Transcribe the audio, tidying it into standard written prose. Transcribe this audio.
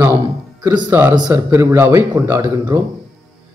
நாம் கிறிஸ்து அரசர் பெருவிழாவை கொண்டாடுகின்றோம்.